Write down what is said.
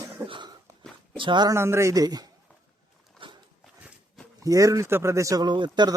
ಚಾರಣ ಅಂದರೆ ಇದೆ, ಏರಿಳಿತ ಪ್ರದೇಶಗಳು, ಎತ್ತರದ.